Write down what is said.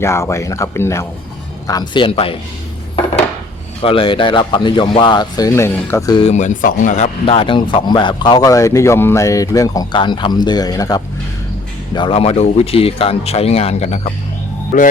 ยาวไปนะครับ เป็นแนวตามเสี้ยนไป ก็เลยได้รับความนิยมว่าซื้อหนึ่งก็คือเหมือนสองนะครับ ได้ทั้งสองแบบเขาก็เลยนิยมในเรื่องของการทำเดือยนะครับ เดี๋ยวเรามาดูวิธีการใช้งานกันนะครับ เลื่อย